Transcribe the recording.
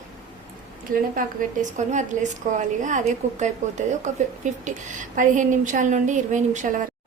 ఇట్లనే పక్క కట్టేసుకొని వదిలేసుకోవాలి. ఇక అదే కుక్ అయిపోతుంది. ఒక 15 నిమిషాల నుండి 20 నిమిషాల వరకు.